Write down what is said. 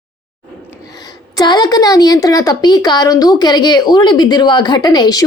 ಚಾಲಕನ ನಿಯಂತ್ರಣ ತಪ್ಪಿ ಕಾರೊಂದು ಕೆರೆಗೆ ಉರುಳಿ ಬಿದ್ದಿರುವ ಘಟನೆ.